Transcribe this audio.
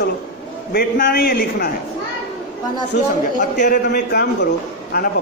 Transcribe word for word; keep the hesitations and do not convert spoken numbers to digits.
चलो, बैठना नहीं है, लिखना है. પણ શું સમજે? અત્યારે તમે એક કામ કરો, આના.